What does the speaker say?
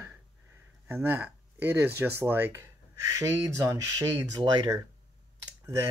And that, it is just like shades on shades lighter than